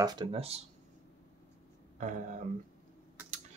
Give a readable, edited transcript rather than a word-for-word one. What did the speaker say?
Left in this.